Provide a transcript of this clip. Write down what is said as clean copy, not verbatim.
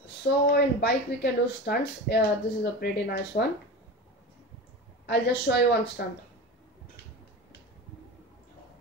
So in bike we can do stunts. This is a pretty nice one. I'll just show you one stunt.